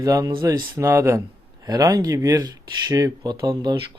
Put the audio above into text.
İlanınıza istinaden herhangi bir kişi, vatandaş,